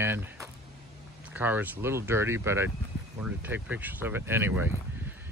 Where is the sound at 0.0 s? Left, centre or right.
Centre.